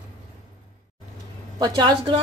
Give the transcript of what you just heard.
50 ग्राम।